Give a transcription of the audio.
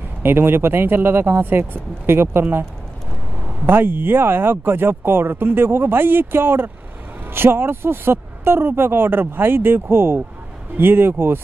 नहीं तो मुझे पता ही नहीं चल रहा था कहाँ से पिकअप करना है। भाई ये आया गजब का ऑर्डर, तुम देखोगे भाई ये क्या ऑर्डर, 470 रुपये का ऑर्डर भाई। देखो ये देखो।